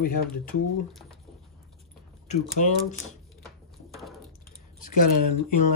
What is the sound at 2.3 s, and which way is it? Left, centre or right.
Speech, centre.